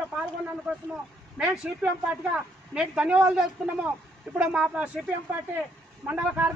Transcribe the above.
పాల్గొన్నందుకోసము మేము సిపిఎం పార్టీగా మీకు ధన్యవాదాలు తెలుపుతున్నాము. ఇప్పుడు మా సిపిఎం పార్టీ మండల కార్యదర్శి.